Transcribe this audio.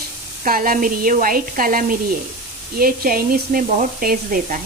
काला मिरी, ये वाइट काला मिरी है, ये चाइनीज़ में बहुत टेस्ट देता है।